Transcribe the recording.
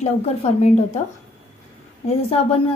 लवकर फर्मेंट होतं. म्हणजे जसं आपण.